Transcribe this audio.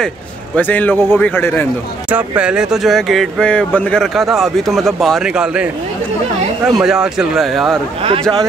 वैसे इन लोगों को भी खड़े रहने दो। सब पहले तो जो है गेट पे बंद कर रखा था, अभी तो मतलब बाहर निकाल रहे हैं। मजाक चल रहा है यार कुछ ज़्यादा।